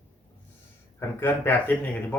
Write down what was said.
คันเกิน 80 นี่ก็สิบ่